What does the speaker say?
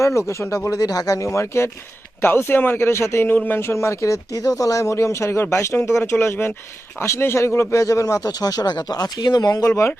লোকেশনটা বলে দিই, ঢাকা নিউ মার্কেট, গাউসিয়া মার্কেটের সাথে নূর ম্যানশন মার্কেটের তৃতীয় তলায় মরিয়ম শাড়িঘর 22 নং দোকানে চলে আসবেন। আসলে এই শাড়িগুলো পেয়ে যাবেন মাত্র 600 টাকা। তো আজকে কিন্তু মঙ্গলবার।